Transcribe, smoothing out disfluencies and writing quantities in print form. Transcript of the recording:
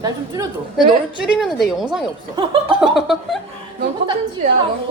날 좀 줄여줘. 근데 너를 줄이면 내 영상이 없어. 넌 컨텐츠야. 넌.